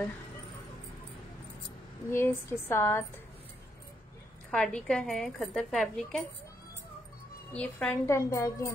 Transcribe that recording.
ये इसके साथ खाड़ी का है, खद्दर फैब्रिक है। ये front end back.